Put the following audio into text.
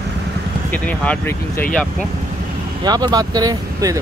कितनी hard breaking चाहिए आपको। यहाँ पर बात करें तो ये देखो।